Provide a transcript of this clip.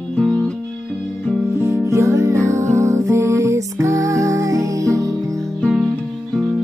Your love is kind.